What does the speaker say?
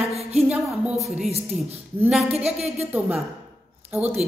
Hinya wa Mũfilisti na kĩrĩa kĩngĩtũma gũtuĩ.